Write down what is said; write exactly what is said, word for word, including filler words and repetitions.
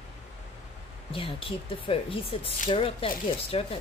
Yeah, keep the first. He said, stir up that gift, stir up that.